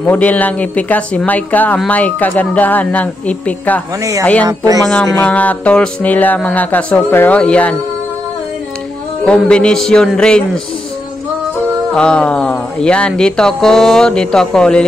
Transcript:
Model ng Epika, si Maika ang may kagandahan ng Epika. Ayan po mga tools nila mga ka-super. Oh, ayan. Combination range. Ayan, dito ako.